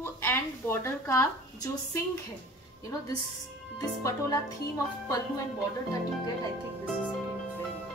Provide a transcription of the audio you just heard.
And border का जो sink है, you know, this patola theme of pallu and border that you get, I think this is looking very